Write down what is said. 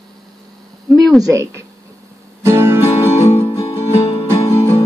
Music.